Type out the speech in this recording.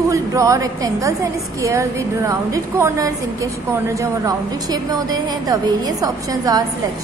Draw rectangles and square with rounded corners. इनके corner जो है वो राउंडेड शेप में होते हैं। The various options are selection.